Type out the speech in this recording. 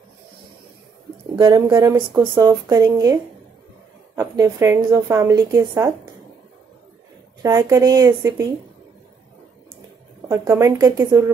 गरम गरम इसको सर्व करेंगे अपने फ्रेंड्स और फैमिली के साथ। ट्राई करें ये रेसिपी और कमेंट करके ज़रूर।